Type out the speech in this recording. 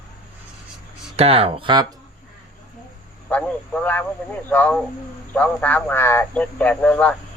9ครับ วันนี้ตัวล่างมันจะมี2 2 3 5 7 8นั่นวะ